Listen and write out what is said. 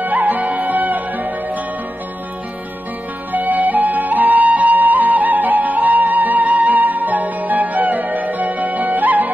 (no speech)